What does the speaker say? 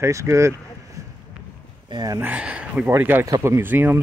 Tastes good. And we've already got a couple of museums.